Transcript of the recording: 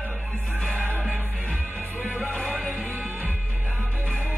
This town is where I wanna be. I've been.